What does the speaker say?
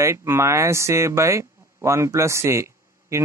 Right, minus a by 1 plus a.